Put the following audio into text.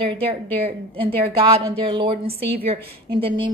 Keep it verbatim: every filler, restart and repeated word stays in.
Their, their, their, and their God and their Lord and Savior in the name.